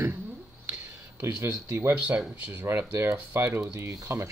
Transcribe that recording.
Please visit the website, which is right up there, Fido the Comic.